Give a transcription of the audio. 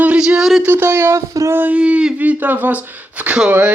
Dobry, dzień dobry, tutaj Afro i witam was w kolejnym.